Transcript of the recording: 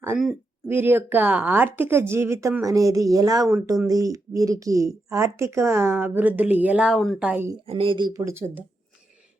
వీరి యొక్క ఆర్థిక జీవితం అనేది ఎలా ఉంటుంది, వీరికి ఆర్థిక అభివృద్ధులు ఎలా ఉంటాయి అనేది ఇప్పుడు చూద్దాం.